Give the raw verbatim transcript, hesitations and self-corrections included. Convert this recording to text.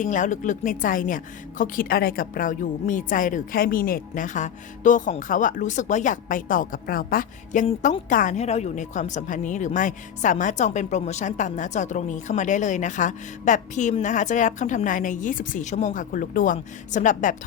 ๆ แล้วลึกๆในใจเนี่ยเขาคิดอะไรกับเราอยู่มีใจหรือแค่มีเน็ตนะคะ ตัวของเขาอะรู้สึกว่าอยากไปต่อกับเราปะยังต้องการให้เราอยู่ในความสัมพันธ์นี้หรือไม่สามารถจองเป็นโปรโมชั่นตามหน้าจอตรงนี้เข้ามาได้เลยนะคะ แบบพิมพ์นะคะ จะได้รับคำทำนายใน ยี่สิบสี่ ชั่วโมงค่ะคุณลูกดวงสำหรับแบบ